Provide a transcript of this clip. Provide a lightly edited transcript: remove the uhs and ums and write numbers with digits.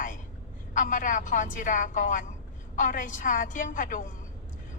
อมราพรจิรากร อรชาเที่ยงพดุง